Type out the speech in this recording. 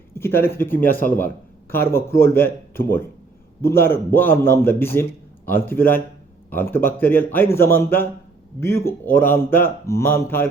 İki tane fitokimyasal var. Karvakrol ve timol. Bunlar bu anlamda bizim antiviral, antibakteriyel, aynı zamanda büyük oranda mantar.